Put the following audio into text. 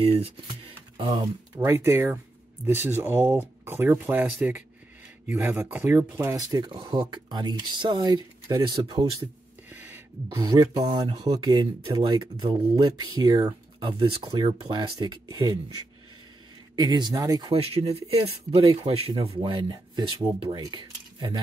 Is right there. This is all clear plastic. You have a clear plastic hook on each side that is supposed to grip on, hook in to like the lip here of this clear plastic hinge. It is not a question of if, but a question of when this will break. And